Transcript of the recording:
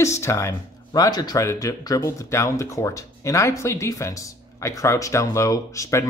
This time, Roger tried to dribble down the court, and I played defense. I crouched down low, spread